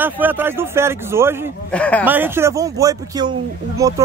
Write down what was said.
Foi atrás do Félix hoje, mas a gente levou um boi porque o motor